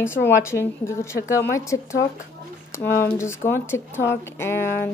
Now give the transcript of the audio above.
Thanks for watching. You can check out my TikTok. Just go on TikTok and